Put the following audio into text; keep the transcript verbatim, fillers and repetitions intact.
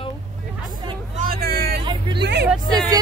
Vloggers. I really What's the